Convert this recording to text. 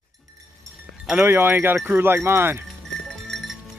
I know y'all ain't got a crew like mine.